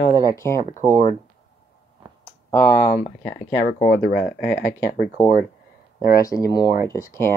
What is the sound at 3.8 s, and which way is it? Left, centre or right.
Speech, left.